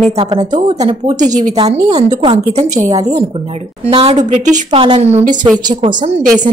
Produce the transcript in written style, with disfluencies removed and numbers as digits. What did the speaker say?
తపనతో తన పూర్తి జీవితాన్ని అందుకు అంకితం చేయాలి అనుకున్నాడు. నాడు బ్రిటిష్ పాలన నుండి స్వేచ్ఛ కోసం దేశం.